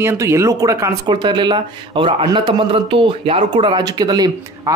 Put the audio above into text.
ಅಂತೂ ಎಲ್ಲೂ ಕೂಡ ಕಾಣಿಸ್ಕೊಳ್ತಾ ಇರಲಿಲ್ಲ. ಅವರ ಅಣ್ಣ ತಮ್ಮಂದ್ರಂತೂ ಯಾರು ಕೂಡ ರಾಜಕೀಯದಲ್ಲಿ.